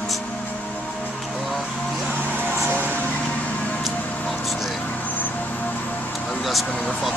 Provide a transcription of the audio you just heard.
Yeah, so Father's Day. How you guys spending your Father's